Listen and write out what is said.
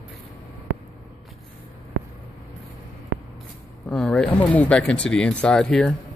All right, I'm gonna move back into the inside here.